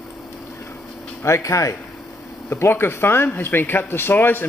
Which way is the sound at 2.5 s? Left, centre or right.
Left.